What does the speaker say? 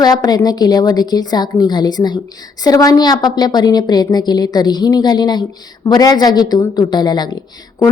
वेळा प्रयत्न केल्यावर देखील चाक निघालेच नाही. सर्वांनी आपापल्या परीने प्रयत्न केले तरीही निघाले नाही. बऱ्याच जागेतून तुटायला लागले.